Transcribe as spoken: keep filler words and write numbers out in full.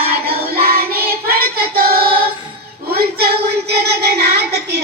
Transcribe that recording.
डौलाने फडकतो, उंच उंच गगनात.